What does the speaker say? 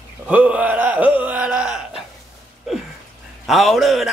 好啊啦，好啊啦，好了啦。